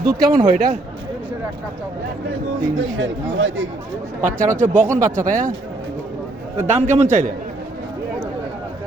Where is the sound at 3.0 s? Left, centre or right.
Right.